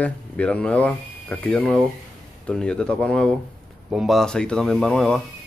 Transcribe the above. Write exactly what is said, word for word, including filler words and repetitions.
Bielas nuevas, casquillos nuevos, tornillos de tapa nuevos, bomba de aceite también va nueva.